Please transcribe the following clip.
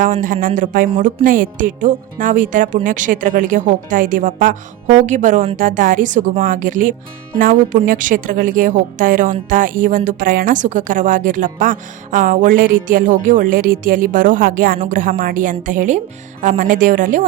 ಒಂದು 11 ರೂಪಾಯಿ ಮುಡುಪನ್ನ ಎತ್ತಿಟ್ಟು ನಾವು ಈ ಥರ ಪುಣ್ಯಕ್ಷೇತ್ರಗಳಿಗೆ ಹೋಗ್ತಾ ಇದ್ದೀವಪ್ಪ, ಹೋಗಿ ಬರುವಂಥ ದಾರಿ ಸುಗಮ ಆಗಿರಲಿ, ನಾವು ಪುಣ್ಯಕ್ಷೇತ್ರಗಳಿಗೆ ಹೋಗ್ತಾ ಇರೋವಂಥ ಈ ಒಂದು ಪ್ರಯಾಣ ಸುಖಕರವಾಗಿರ್ಲಪ್ಪ, ಒಳ್ಳೆ ರೀತಿಯಲ್ಲಿ ಹೋಗಿ ಒಳ್ಳೆ ರೀತಿಯಲ್ಲಿ ಬರೋ ಹಾಗೆ ಅನುಗ್ರಹ ಮಾಡಿ ಅಂತ ಹೇಳಿ ಮನೆ ದೇವರಲ್ಲಿ.